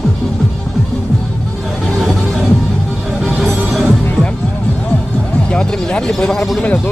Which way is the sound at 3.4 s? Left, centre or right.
Centre.